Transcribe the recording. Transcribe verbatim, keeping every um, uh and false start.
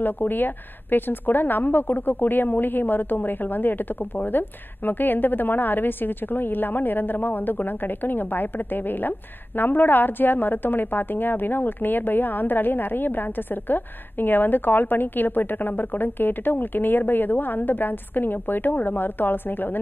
சொல்லக்கூடிய பேஷண்ட்ஸ் கூட நம்ம கொடுக்கக்கூடிய மூலிகை மருத்துவ முறைகள் வந்து எடுத்துக்கும் பொழுது நமக்கு எந்த விதமான அறுவை சிகிச்சைகளும் இல்லாமல் நிரந்தரமாக வந்து குணம் கிடைக்கும். நீங்கள் பயப்பட தேவையில்லை. நம்மளோட ஆர்ஜிஆர் மருத்துவமனை பார்த்தீங்க அப்படின்னா உங்களுக்கு நியர்பை ஆந்திராலேயே நிறைய பிரான்ச்சஸ் இருக்குது. நீங்கள் வந்து கால் பண்ணி கீழே போயிட்டு இருக்க நம்பர் கூட கேட்டுட்டு உங்களுக்கு நியர்பை எதுவோ அந்த பிரான்ச்சஸ்க்கு நீங்கள் போயிட்டு உங்களோட மருத்துவ ஆலோசனைகளை வந்து.